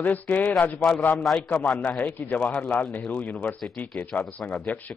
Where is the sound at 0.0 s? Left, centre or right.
Left.